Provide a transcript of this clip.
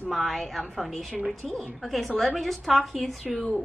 My foundation routine. Okay, so let me just talk you through